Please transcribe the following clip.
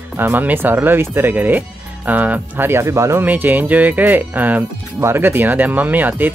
මම මේ සරලව විස්තර කරේ. හරි, අපි බලමු මේ චේන්ජ් එක වර්ග තියෙනවා. දැන් මම මේ අතේ